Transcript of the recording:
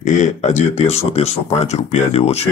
એ આજે 1300 1305 રૂપિયા જેવો છે.